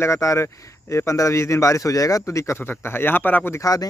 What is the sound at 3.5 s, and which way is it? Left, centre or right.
Speech, left.